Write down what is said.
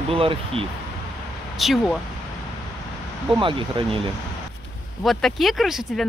Был архив. Чего? Бумаги хранили. Вот такие крыши тебе